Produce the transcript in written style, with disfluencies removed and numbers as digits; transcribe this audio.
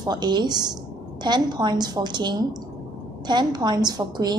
For ace, 10 points for king, 10 points for queen.